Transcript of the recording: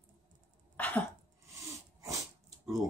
Ooh.